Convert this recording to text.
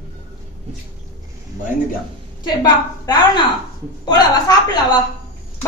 பயந்துட்டான். சரி பா ராவணா, போலாம் வா, சாப்பிடலாம் வா.